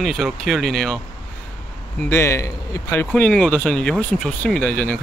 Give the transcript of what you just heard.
저렇게 열리네요. 근데 이 발코니 있는 것보다 저는 이게 훨씬 좋습니다. 이제는.